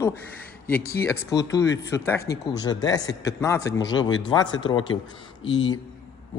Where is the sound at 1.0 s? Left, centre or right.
Centre.